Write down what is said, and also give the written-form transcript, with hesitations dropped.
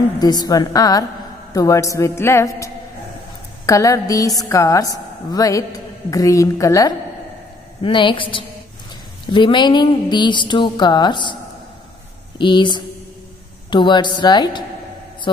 This one are towards with left. Color these cars with green color. Next, remaining these two cars is towards right. So